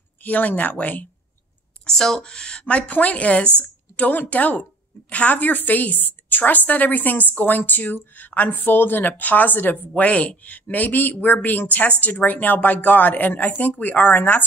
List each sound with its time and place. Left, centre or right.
0.2 s speech: left
1.9 s speech: centre; by 14.4 s left